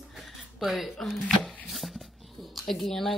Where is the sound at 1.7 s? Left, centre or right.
Centre.